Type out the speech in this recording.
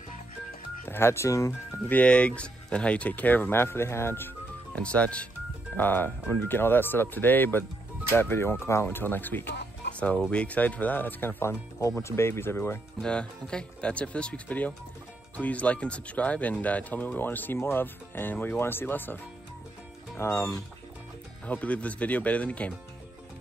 The hatching of the eggs, then how you take care of them after they hatch and such. I'm gonna be getting all that set up today, but that video won't come out until next week. So be excited for that. That's kind of fun. Whole bunch of babies everywhere. And okay, that's it for this week's video. Please like and subscribe, and tell me what you want to see more of and what you want to see less of. I hope you leave this video better than you came.